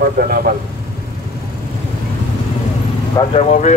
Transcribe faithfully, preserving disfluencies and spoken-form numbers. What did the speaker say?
Dan aman. Kaca mobil.